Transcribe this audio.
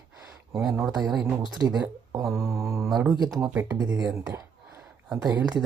ನೀವೇನು ನೋಡ್ತಾ ಇದ್ದೀರಾ, ಇನ್ನೂ ಉಸಿರಿದೆ. ಒಂದು ನಡುಗೆ ತುಂಬ ಪೆಟ್ಟು ಬಿದ್ದಿದೆ ಅಂತೆ ಅಂತ ಹೇಳ್ತಿದ್ದಾರೆ.